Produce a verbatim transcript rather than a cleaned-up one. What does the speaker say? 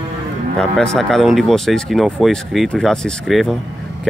Já peço a cada um de vocês que não for inscrito, já se inscreva.